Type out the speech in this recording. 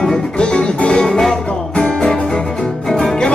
But then you walk on.